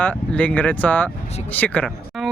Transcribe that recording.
लेंगरेचा शिखर.